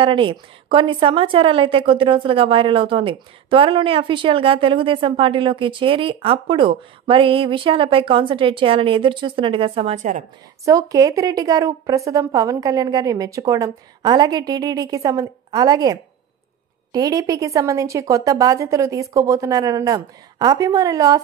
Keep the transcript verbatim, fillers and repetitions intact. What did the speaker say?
కొన్ని సమాచారాలు అయితే కొద్ది రోజులుగా వైరల్ అవుతోంది. త్వరలోనే అఫీషియల్గా తెలుగుదేశం పార్టీలోకి చేరి అప్పుడు మరి ఈ విషయాలపై కాన్సన్ట్రేట్ చేయాలని ఎదురు చూస్తున్నట్టుగా సమాచారం. సో కేతిరెడ్డి గారు ప్రస్తుతం పవన్ కళ్యాణ్ గారిని మెచ్చుకోవడం, అలాగే టీడీడీకి సంబంధ అలాగే టీడీపీకి సంబంధించి కొత్త బాధ్యతలు తీసుకోబోతున్నారనడం అభిమానుల్లో.